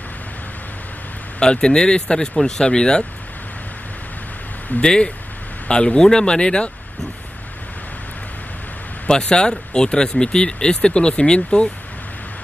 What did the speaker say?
Al tener esta responsabilidad de alguna manera pasar o transmitir este conocimiento.